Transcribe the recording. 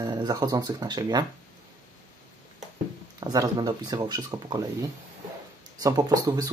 Zachodzących na siebie. A zaraz będę opisywał wszystko po kolei. Są po prostu.